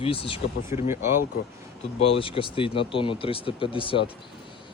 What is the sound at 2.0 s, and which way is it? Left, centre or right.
Speech, left.